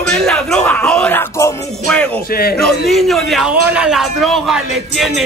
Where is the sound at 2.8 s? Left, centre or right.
Centre.